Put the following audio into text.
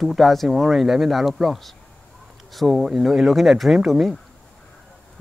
$2,111 plus. So, you know, it's looking a dream to me.